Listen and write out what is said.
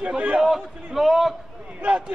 Blok, blok!